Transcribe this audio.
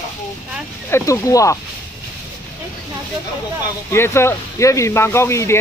欸，拄久啊？伊做，伊面盲讲伊。